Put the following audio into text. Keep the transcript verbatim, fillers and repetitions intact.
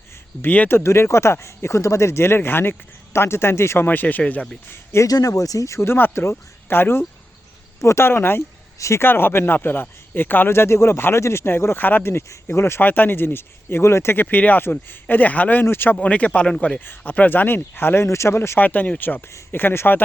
বিয়ে তো দূরের কথা, এখন তোমাদের জেলের ঘানে টানতে টানতেই সময় শেষ হয়ে যাবে। এই জন্য বলছি, শুধুমাত্র কারু প্রতারণায় শিকার হবেন না আপনারা। এই কালো জাদু এগুলো ভালো জিনিস না, এগুলো খারাপ জিনিস, এগুলো শয়তানি জিনিস, এগুলো থেকে ফিরে আসুন। এই যে হ্যালোইন উৎসব অনেকে পালন করে, আপনারা জানেন হ্যালোইন উৎসব হলো শয়তানি উৎসব। এখানে শয়তান।